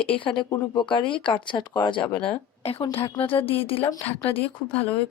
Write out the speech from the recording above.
এখানে কোনো প্রকারই কাটছাট করা যাবে না। এখন ঢাকনাটা দিয়ে দিলাম। ঢাকনা দিয়ে খুব ভালোভাবে।